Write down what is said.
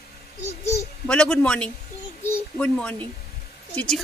बोलो good morning, good morning. Chichi.